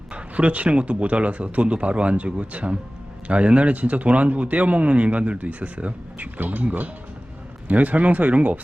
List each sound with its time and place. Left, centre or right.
0.1 s speech: right